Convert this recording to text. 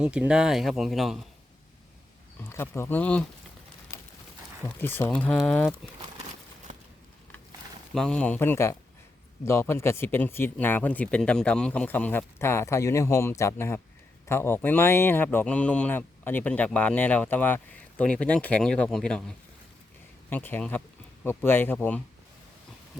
นี่กินได้ครับผมพี่น้อง ครับดอกนึง ดอกที่สองครับ บางหมองเพิ่นกะ ดอกเพิ่นกะสิเป็นสีหนาเพิ่นสิเป็นดำๆคำๆครับ ถ้าอยู่ในโฮมจัดนะครับ ถ้าออกไม่ไหมนะครับ ดอกนุ่มๆนะครับ อันนี้เพิ่นจากบานแน่แล้ว แต่ว่าตัวนี้เพิ่นยังแข็งอยู่ครับผมพี่น้อง ยังแข็งครับบ่เปื่อยครับผม